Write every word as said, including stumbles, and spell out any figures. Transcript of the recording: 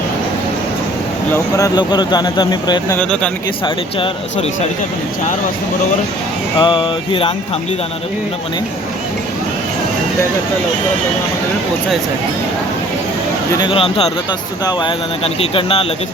लवकरात लवकर जाण्याचा मी प्रयत्न करतो, कारण की साडेचार, सॉरी, साडेचार पण नाही, चार वाजता बरोबर अ, ही रांग थांबली जाणार आहे पूर्णपणे. त्याकरता लवकरात लवकर आम्हाला तिकडे पोहोचायचं आहे, जेणेकरून आमचा अर्धा ताससुद्धा वाया जाणार, कारण की इकडनं लगेच.